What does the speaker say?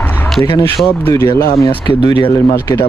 এখানে সব 2 রিয়াল। আমি আজকে 2 রিয়ালের মার্কেট।